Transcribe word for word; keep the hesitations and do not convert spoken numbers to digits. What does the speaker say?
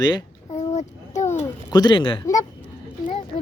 அது ஒட்டும். குதிரை எங்க? இந்த.